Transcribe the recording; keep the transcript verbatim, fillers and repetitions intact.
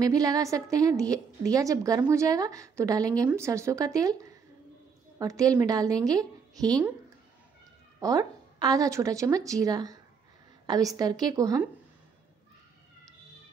में भी लगा सकते हैं। दिए दिया जब गर्म हो जाएगा तो डालेंगे हम सरसों का तेल और तेल में डाल देंगे हींग और आधा छोटा चम्मच जीरा। अब इस तड़के को हम।